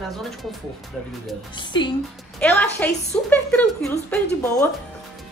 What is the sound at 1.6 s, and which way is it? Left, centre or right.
A woman's voice, centre.